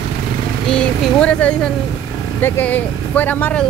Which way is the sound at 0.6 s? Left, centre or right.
Centre.